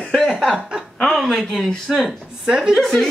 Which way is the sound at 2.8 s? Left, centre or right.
Centre.